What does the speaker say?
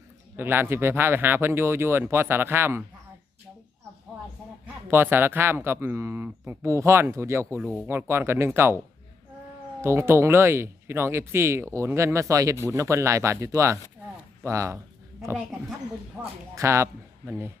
ลูกหลานสิไปพาไปหาเพิ่นอยู่อยู่อั่นพ่อสารคาม เอาหลวงเอาพ่อสารคาม พ่อสารคามกับปู่พ่อนถูเดียวคูรูงวดก้อนกับ19ตรงตรงๆเลย พี่น้อง FC โอนเงินมาซอยเฮ็ดบุญน้ำเพิ่นหลายบาทอยู่ตัว เออ ว้าว ก็ได้กันทำบุญพร้อมแล้ว ครับมันนี่